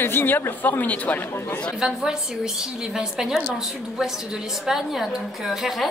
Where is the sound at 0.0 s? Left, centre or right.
Left.